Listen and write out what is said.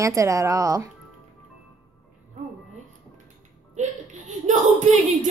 At all. All right. No, Piggy,